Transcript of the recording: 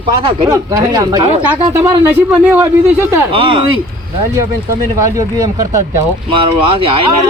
પાછા ઘરે. હવે કાકા, તમારા નસીબમાં નહીં હોય, બીજું શું તાર? હા. વાલીઓ બેન, તમે ને વાલીઓ બી એમ કરતા જ જાઓ. મારો આ હાઈ.